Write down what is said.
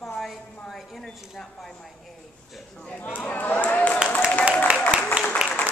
By my energy, not by my age.